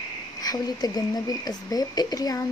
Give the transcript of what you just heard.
حاولي تجنبي الأسباب، اقري عن.